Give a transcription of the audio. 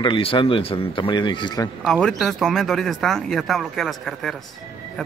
Realizando en Santa María de Mixistlán? Ahorita en este momento, ya están bloqueadas las carreteras. Ya.